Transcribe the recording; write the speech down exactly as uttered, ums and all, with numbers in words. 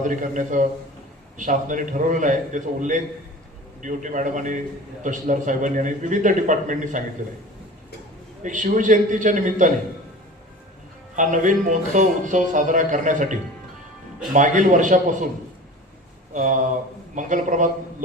साजरी करण्याचं शासनाने ठरवलेलं आहे. त्याचा उल्लेख D O T madam आणि तहसीलदार साहेबांनी आणि विविध डिपार्टमेंटनी सांगितलेला आहे. एक शिवजयंतीच्या निमित्ताने हा नवीन महोत्सव उत्सव साजरा करण्यासाठी मागील वर्षापासून अ, मंगलप्रभात.